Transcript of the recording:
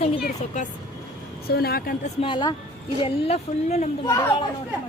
ಹಂಗಿದ್ರು ಸೊಕ್ಕಾಸ್. So ನಾಲ್ಕು ಅಂತಸ್ ಮ್ಯಾಲ ಇವೆಲ್ಲ ಫುಲ್ಲು ನಮ್ದು ಮಡಿವಾಳ ನೋಡ್ರಿ.